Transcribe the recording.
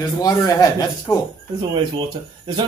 There's water ahead. That's cool. There's always water. There's